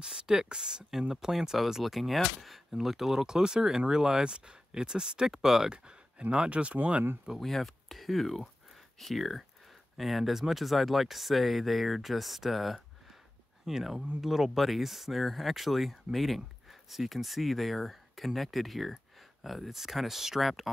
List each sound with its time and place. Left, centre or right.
0.0 s speech: centre
6.8 s speech: right
7.3 s speech: centre